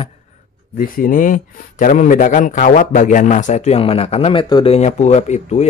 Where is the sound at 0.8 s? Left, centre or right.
Left.